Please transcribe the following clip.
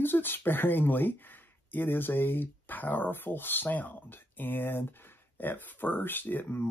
Use it sparingly. It is a powerful sound, and at first it